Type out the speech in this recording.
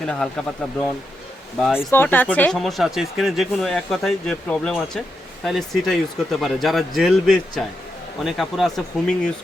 হালকা পাতলা ব্রণ বা স্পটের সমস্যা আছে স্কিনে, যে কোনো এক কথায় যে প্রবলেম আছে, তাহলে সিটা ইউজ করতে পারে। যারা জেল বেস চায়, অনেক কাপড় আছে ফোমিং ইউজ।